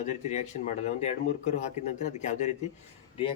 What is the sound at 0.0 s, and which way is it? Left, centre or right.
A man's voice, left.